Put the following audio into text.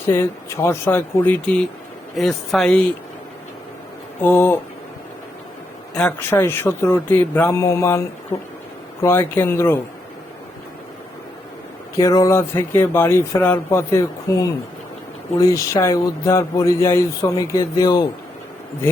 620টি স্থায়ী ও 117টি ভ্রাম্যমাণ ক্রয়কেন্দ্র। কেরালা থেকে বাড়ি ফেরার পথে খুন, উড়িষ্যায় উদ্ধার পরিযায়ী শ্রমিকের দেহ।